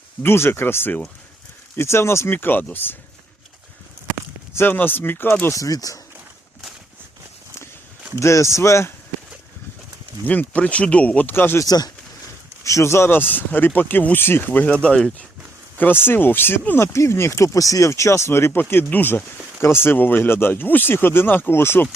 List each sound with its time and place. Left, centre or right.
0.2 s speech: left
4.5 s speech: left
5.5 s speech: left
8.2 s speech: left
10.2 s speech: centre
11.6 s speech: left
12.6 s speech: left; by 15.3 s centre
15.8 s speech: left